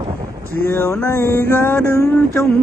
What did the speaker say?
Chiều nay ga đứng trong.